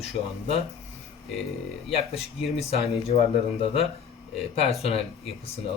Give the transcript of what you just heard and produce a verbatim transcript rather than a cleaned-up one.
Şu anda. E, yaklaşık yirmi saniye civarlarında da e, personel yapısını.